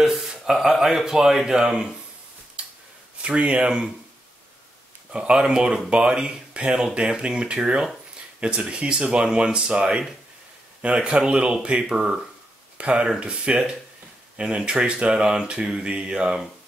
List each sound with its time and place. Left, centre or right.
0.3 s speech: centre
3.2 s speech: right
5.1 s speech: centre